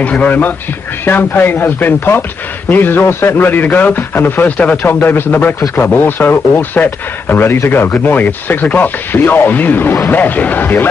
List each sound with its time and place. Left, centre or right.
0.0 s a man's voice: left
1.0 s speech: left
4.5 s speech: left